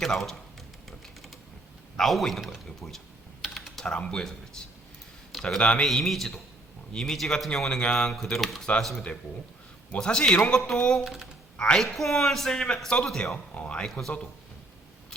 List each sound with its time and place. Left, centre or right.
0.0 s speech: centre
2.0 s speech: centre
3.4 s typing: centre
3.9 s speech: centre
5.4 s speech: centre
8.1 s speech: centre
11.0 s speech: centre
11.5 s a woman's voice: centre
11.8 s speech: centre; by 13.8 s left